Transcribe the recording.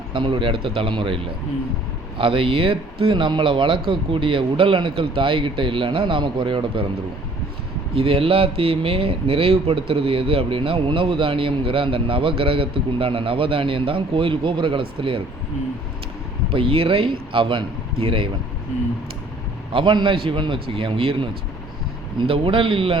நம்மளுடைய அடுத்த தலைமுறை இல்லை. அதை ஏற்று நம்மளை வளர்க்கக்கூடிய உடல் அணுக்கள் தாய்கிட்ட இல்லைன்னா நாம் குறையோட பிறந்துருவோம். இது எல்லாத்தையுமே நிறைவுபடுத்துறது எது அப்படின்னா உணவு தானியம்ங்கிற அந்த நவகிரகத்துக்கு உண்டான நவதானியம் தான் கோயில் கோபுர கலசத்துலேயே இருக்கும். இப்போ இறை அவன் இறைவன், அவன்னா சிவன் வச்சுக்க, என் உயிர்னு வச்சுக்க. இந்த உடல் இல்லை.